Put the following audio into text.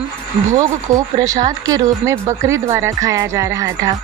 भोग को प्रसाद के रूप में बकरी द्वारा खाया जा रहा था।